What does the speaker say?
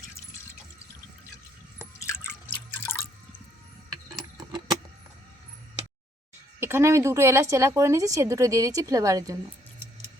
এখানে আমি দুটো এলাচ চেলা করে নিয়েছি, সে দুটো দিয়ে দিচ্ছি ফ্লেভারের জন্য।